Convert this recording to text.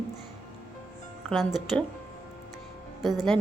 கலந்துட்டு இப்போ இதில்.